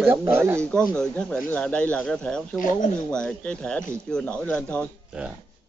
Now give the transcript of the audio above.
Bởi vì có người xác định là đây là cái thẻ số 4 nhưng mà cái thẻ thì chưa nổi lên thôi. Dạ.